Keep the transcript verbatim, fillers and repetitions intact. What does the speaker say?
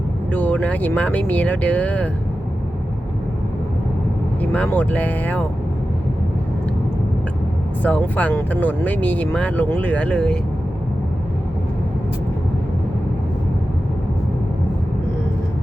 ดูนะ หิมะไม่มีแล้วเด้อ หิมะหมดแล้ว สองฝั่งถนนไม่มีหิมะหลงเหลือเลย อืม